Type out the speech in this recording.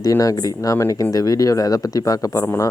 தீனாகிரி. நாம் இன்றைக்கி இந்த வீடியோவில் எதை பற்றி பார்க்க போகிறோம்னா,